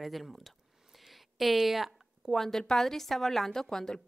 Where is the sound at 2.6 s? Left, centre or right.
Centre.